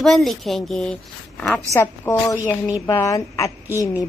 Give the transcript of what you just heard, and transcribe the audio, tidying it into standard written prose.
निबंध लिखेंगे। आप सबको यह निबंध आपकी।